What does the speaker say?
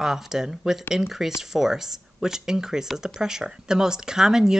Often with increased force, which increases the pressure. The most common